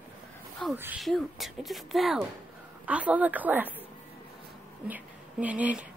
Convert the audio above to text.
Oh shoot, I just fell off of a cliff. No, no, no.